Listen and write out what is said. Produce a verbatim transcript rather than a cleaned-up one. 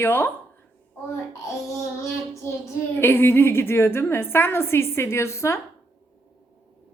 O eline gidiyor. Evine gidiyor, değil mi? Sen nasıl hissediyorsun?